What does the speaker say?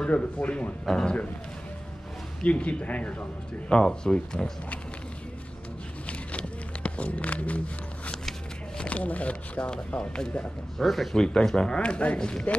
We're good at 41. All right. Good. You can keep the hangers on those too. Oh, sweet. Thanks. I think I'm gonna have a dollar. Oh, you got, okay. Perfect. Sweet. Thanks, man. All right, thanks. Thank you.